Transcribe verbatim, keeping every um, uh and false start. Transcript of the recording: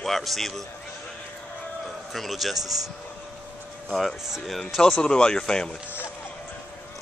Wide receiver, uh, criminal justice. All right, let's see. And tell us a little bit about your family.